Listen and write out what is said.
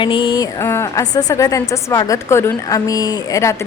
आणि असं सगळं त्यांचं स्वागत करून आम्ही रात्री.